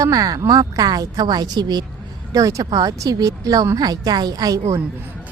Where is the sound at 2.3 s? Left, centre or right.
Right.